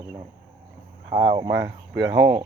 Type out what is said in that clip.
พี่น้อง พาออกมาเพื่อเฮา